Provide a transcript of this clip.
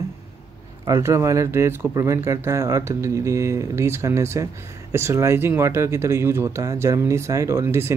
Ultraviolet rays को prevent करता है अर्थ रीच करने से। स्टरलाइजिंग वाटर की तरह यूज होता है, जर्मिसाइड और।